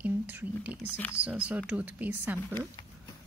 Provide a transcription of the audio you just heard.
In 3 days. So this is also a toothpaste sample.